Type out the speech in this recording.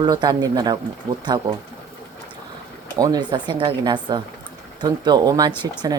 굴러다니느라 못하고 오늘서 생각이 나서 등뼈 57,000원.